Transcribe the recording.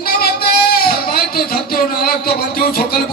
সর্বায়ত ছাত্র নারায়ণ বাধ্য সকল।